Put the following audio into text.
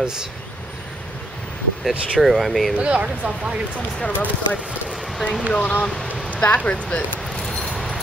It's true, I mean. Look at the Arkansas flag. It's almost got a rebel flag thing going on. It's backwards, but.